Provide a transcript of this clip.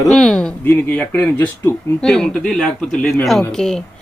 దీనికి ఎక్కడైనా జస్ట్ ఉంటే ఉంటది, లేకపోతే లేదు మేడం గారు.